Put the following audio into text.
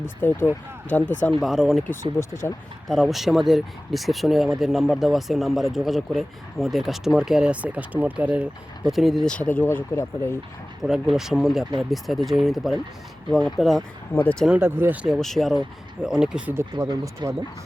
বিস্তারিত জানতে চান বা আরও অনেক কিছু বুঝতে চান, তারা অবশ্যই আমাদের ডিসক্রিপশনে আমাদের নাম্বার দেওয়া আছে, নাম্বারে যোগাযোগ করে আমাদের কাস্টমার কেয়ারে আছে, কাস্টমার কেয়ারের প্রতিনিধিদের সাথে যোগাযোগ করে আপনারা এই প্রোডাক্টগুলোর সম্বন্ধে আপনারা বিস্তারিত জেনে নিতে পারেন। এবং আপনারা আমাদের চ্যানেলটা ঘুরে আসলে অবশ্যই আরও অনেক কিছু দেখতে পারবেন, বুঝতে পারবেন।